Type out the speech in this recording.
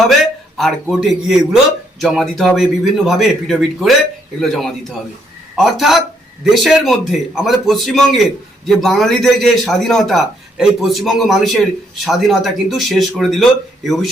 হবে আর কোর্টে গিয়ে এগুলো জমা দিতে হবে, বিভিন্নভাবে এফিডেভিট করে এগুলো জমা দিতে হবে। অর্থাৎ দেশের মধ্যে আমাদের পশ্চিমবঙ্গের যে বাঙালিদের যে স্বাধীনতা, এই পশ্চিমবঙ্গ মানুষের স্বাধীনতা কিন্তু শেষ করে দিল এই।